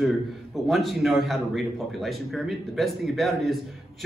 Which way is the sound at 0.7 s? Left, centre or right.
Centre.